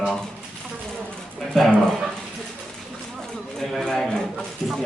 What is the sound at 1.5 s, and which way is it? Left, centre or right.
Dog, centre.